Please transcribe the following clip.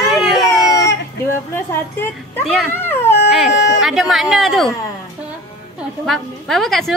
21 tahun. Tia. Ada makna tu. Bapa Kak Su.